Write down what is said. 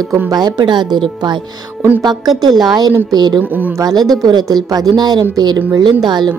பயப்படாதிருப்பாய். உன் பக்கத்தில் 1000 பேரும் உன் வலது புறத்தில் 10,000 பேரும் விழுந்தாலும்.